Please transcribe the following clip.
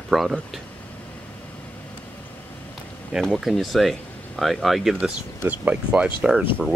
Product. And what can you say? I give this bike 5 stars for